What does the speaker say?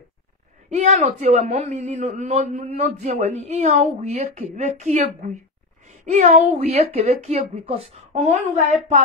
Iran ne ọ tie wẹ mummy ni nọ diẹn wẹ ni, iran ru iyeke vbe kie gui. Iran ru iyeke vbe kie gui, 'cause ọhọn ne u gha re.